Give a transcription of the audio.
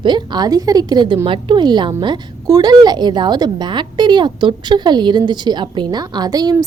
அதிகரிக்கிறது மட்டும் இல்லாமல் குடலில் ஏதாவது பாக்டீரியா தொற்றுகள் இருந்துச்சு அப்படின்னா அதையும்